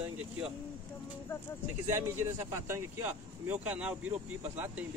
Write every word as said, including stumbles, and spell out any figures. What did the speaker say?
Aqui, ó. Se quiser a medida dessa patanga aqui, ó, no meu canal Biropipas, lá tem.